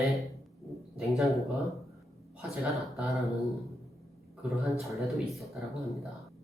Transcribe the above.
냉장고가 화재가 났다라는 그러한 전례도 있었다라고 합니다.